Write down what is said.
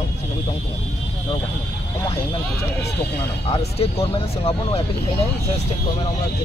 Nugui tong tongo norok bo haino omo hai wngnani kisa stop wngna nango. Ar state government no chwng abono appeal khainai je state government omo.